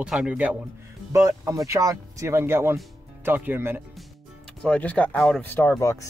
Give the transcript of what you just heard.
Time to go get one. But I'm gonna try, see if I can get one. Talk to you in a minute. So I just got out of Starbucks.